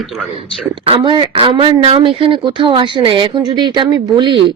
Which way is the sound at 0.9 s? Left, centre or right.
Centre.